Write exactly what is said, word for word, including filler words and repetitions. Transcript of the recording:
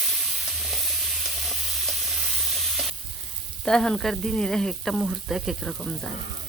তো এখনকার দিনের এক একটা মুহূর্ত এক এক রকম যায়।